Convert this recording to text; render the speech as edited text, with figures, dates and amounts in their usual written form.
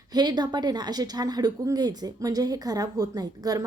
हे धपाटे ना असे छान हडकून घ्यायचे, म्हणजे हे खराब होत नाहीत. गरमा.